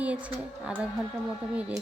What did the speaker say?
দিয়েছে। আধা ঘন্টার মতো আমি।